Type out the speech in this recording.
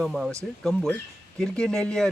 આવે છે કંબોય કિર્ગિનેલિયા.